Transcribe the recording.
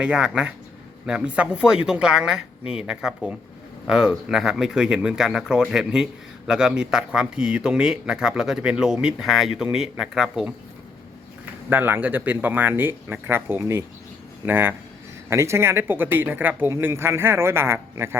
ไม่ยากนะ นะมีซับวูเฟอร์อยู่ตรงกลางนะนี่นะครับผมเออนะฮะไม่เคยเห็นเหมือนกันนะ cross แบบนี้ แล้วก็มีตัดความถี่อยู่ตรงนี้นะครับแล้วก็จะเป็น low mid high อยู่ตรงนี้นะครับผม ด้านหลังก็จะเป็นประมาณนี้นะครับผมนี่ นะฮะอันนี้ใช้งานได้ปกตินะครับผม 1,500 บาทนะครับ